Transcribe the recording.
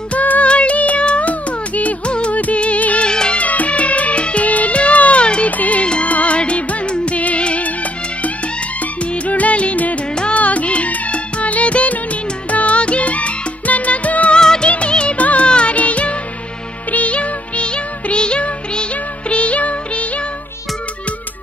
ಗಾಳಿಯಾಗಿ ಹೋದೆ, ತೇಲಾಡಿ ತೇಲಾಡಿ ಬಂದೆ, ಇರುಳಲಿ ನೆರಳಾಗಿ ಅಲೆದೆನು ನಿನಗಾಗಿ, ನನಗಾಗಿ ನೀ ಬಾರೆಯ ಪ್ರಿಯ ಪ್ರಿಯ ಪ್ರಿಯ ಪ್ರಿಯ ಪ್ರಿಯ ಪ್ರಿಯ.